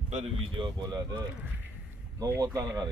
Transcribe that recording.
Bir video bo'ladi. Novvotlarni qarang.